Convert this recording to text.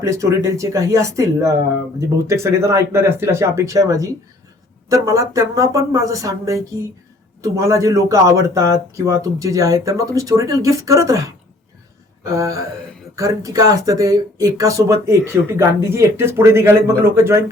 आपले स्टोरीटेलचे काही असतील, म्हणजे बहुतेक सगळेजण ऐकणारे असतील अशी अपेक्षा आहे माझी. तर मला त्यांना पण माझं सांगणं आहे की तुम्हाला जे लोक आवडतात किंवा तुमचे जे आहेत त्यांना तुम्ही स्टोरीटेल गिफ्ट करत राहा. कारण की काय असतं ते एकासोबत एक, शेवटी गांधीजी एकटेच पुढे निघाले, मग लोक जॉईन.